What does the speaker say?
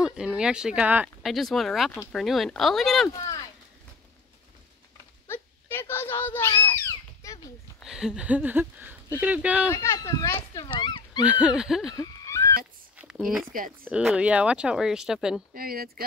And we actually got, I just want a raffle for a new one. Oh, look at him. Look, there goes all the dovies. Look at him go. I got the rest of them. Guts. It is guts. Ooh, yeah, watch out where you're stepping. Maybe that's guts.